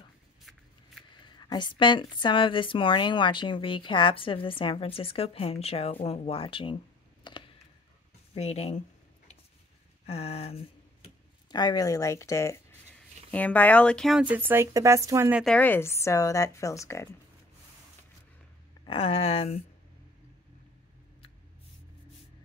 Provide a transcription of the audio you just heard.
I spent some of this morning watching recaps of the San Francisco Pen Show. Well, watching, reading. I really liked it. And by all accounts, it's like the best one that there is, so that feels good.